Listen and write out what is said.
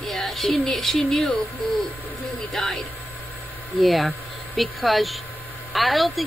Yeah, she knew who really died. Yeah, because I don't think.